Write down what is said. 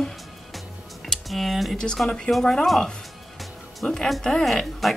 And it's just gonna peel right off. Look at that. Like,